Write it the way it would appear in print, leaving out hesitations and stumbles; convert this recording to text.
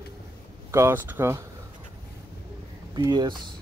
Cast का PS।